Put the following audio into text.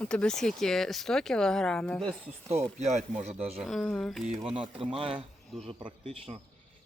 У тебе скільки? 100 кілограмів? Десь 105, може, даже. І вона тримає дуже практично.